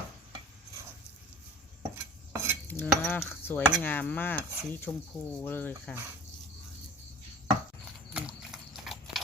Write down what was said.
เนื้อสวยงามมากสีชมพูเลยค่ะ